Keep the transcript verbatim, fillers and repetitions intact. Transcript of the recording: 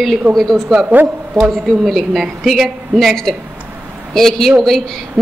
लिखोगे तो उसको आपको पॉजिटिव में लिखना है, ठीक है। नेक्स्ट एक ये हो गई।